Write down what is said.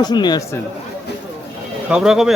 রসুন নিয়ে আসছেন? সব রকমই।